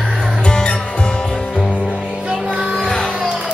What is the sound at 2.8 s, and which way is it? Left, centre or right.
Music, centre.